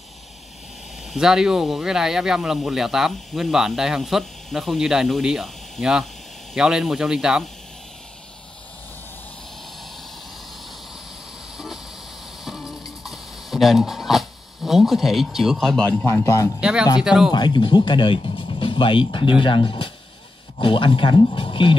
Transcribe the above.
Radio của cái này FM là 108, nguyên bản đài hàng xuất, nó không như đài nội địa nhá. Kéo lên 108. Nên họ muốn có thể chữa khỏi bệnh hoàn toàn và không phải dùng thuốc cả đời. Vậy liệu rằng của anh Khánh khi